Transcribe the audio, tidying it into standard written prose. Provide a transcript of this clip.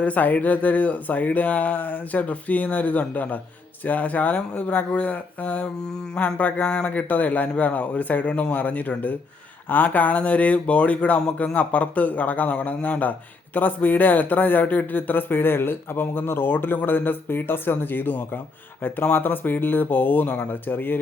ഒരു സൈഡിലത്തെ ഒരു side drift ചെയ്യുന്ന ഒരു ഇതുണ്ട് കണ്ടോ. ശകലം break, hand brake അങ്ങനെ കിട്ടതേ ഉള്ളൂ. അതിന് വേണം ഒരു സൈഡ് കൊണ്ട് മറിഞ്ഞിട്ടുണ്ട്. ആ കാണുന്ന ഒരു ബോഡി കൂടെ നമുക്കങ്ങ് അപ്പുറത്ത് കടക്കാൻ നോക്കണം. എന്നാ കണ്ടോ, ഇത്ര സ്പീഡേ, എത്ര ചവിട്ടി വിട്ടിട്ട് ഇത്ര സ്പീഡേ ഉള്ളൂ. അപ്പോൾ നമുക്കൊന്ന് റോഡിലും കൂടെ ഇതിന്റെ സ്പീഡ് ടെസ്റ്റ് ഒന്ന് ചെയ്ത് നോക്കാം. എത്രമാത്രം സ്പീഡിൽ ഇത് പോകുമെന്ന് നോക്കണ്ട. ചെറിയൊരു.